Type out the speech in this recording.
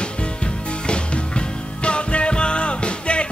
とても。